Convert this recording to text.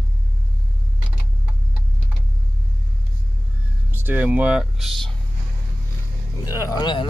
Steering works.